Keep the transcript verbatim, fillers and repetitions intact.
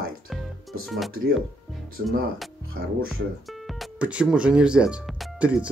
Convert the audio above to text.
Посмотрел, цена хорошая. Почему же не взять? тридцать.